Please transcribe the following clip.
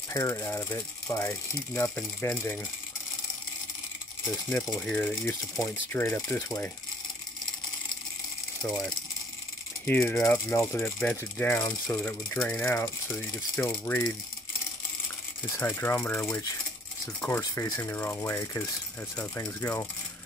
Parrett out of it by heating up and bending this nipple here that used to point straight up this way. So I heated it up, melted it, bent it down so that it would drain out so that you could still read this hydrometer, which is of course facing the wrong way because that's how things go.